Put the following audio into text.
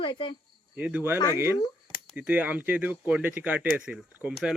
हे धुवायला लागेल. तिथे आमच्या इथे कोंड्याची काटे असेल कोमसायला.